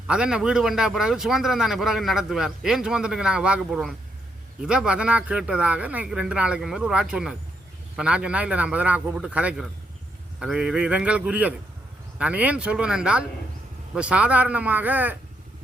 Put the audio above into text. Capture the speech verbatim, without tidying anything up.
அதென்ன வீடு வந்தா பிறகு சுதந்திரம் தானே பிறகு நடத்துவார், ஏன் சுதந்திரத்துக்கு நாங்கள் வாக்கு போடணும்? இதை பதனா கேட்டதாக எனக்கு ரெண்டு நாளைக்கு முதல் ஒரு ஆள் சொன்னது. இப்போ நான் சொன்னால் இல்லை, நான் பதனா கூப்பிட்டு கதைக்கிறேன், அது இது இது எங்களுக்குரியது. நான் ஏன் சொல்கிறேன் என்றால், இப்போ சாதாரணமாக.